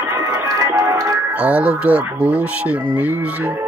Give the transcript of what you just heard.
All of that bullshit music.